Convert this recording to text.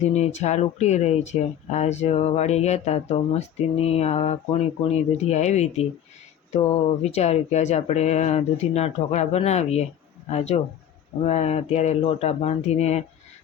દૂધીની છાલ ઉખડી રહી છે. આજ વાડીએ ગયા હતા તો મસ્તીની આ કૂણી કૂણી દૂધી આવી હતી, તો વિચાર્યું કે આજે આપણે દૂધીના ઢોકળા બનાવીએ. આ જો, હવે અત્યારે લોટા બાંધીને.